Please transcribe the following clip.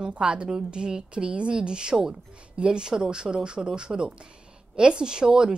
Num quadro de crise e de choro. E ele chorou, chorou, chorou, chorou. Esse choro,